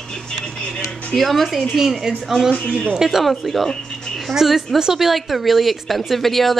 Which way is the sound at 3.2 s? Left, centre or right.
Centre.